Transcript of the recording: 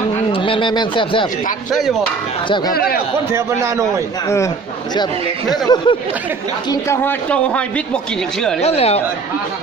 แม่นแม่นแม่นแซ่บแซ่บ ใช่อยู่บ่ แซ่บครับ คนแถวบรรณาหน่อย เออแซ่บ กินกะหอยโตหอยบิ๊กบ่กินอย่างเชื่อเลย นั่นแหละ